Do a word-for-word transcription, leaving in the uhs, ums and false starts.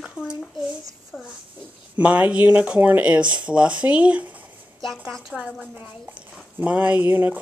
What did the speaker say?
Unicorn is fluffy. My unicorn is fluffy. Yeah, that's what I want to write. My unicorn.